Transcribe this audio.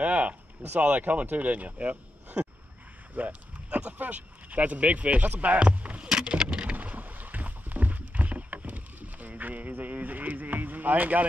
Yeah, you saw that coming too, didn't you? Yep. What's that? That's a fish. That's a big fish. That's a bass. Easy, easy, easy, easy, easy. I ain't got